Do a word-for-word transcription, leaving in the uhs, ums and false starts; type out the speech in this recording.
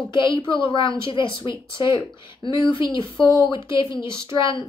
Gabriel around you this week too, moving you forward, giving you strength.